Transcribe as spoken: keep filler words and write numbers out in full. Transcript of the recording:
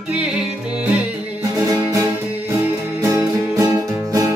Діти.